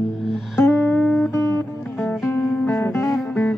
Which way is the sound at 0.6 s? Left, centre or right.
Left.